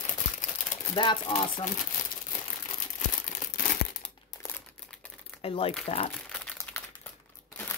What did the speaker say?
That's awesome. I like that.